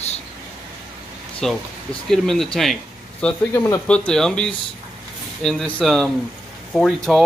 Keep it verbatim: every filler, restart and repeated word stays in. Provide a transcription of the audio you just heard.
So let's get them in the tank. So I think I'm gonna put the Umbies in this um, forty tall.